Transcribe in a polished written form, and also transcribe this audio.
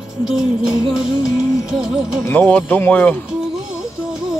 Ну вот, думаю,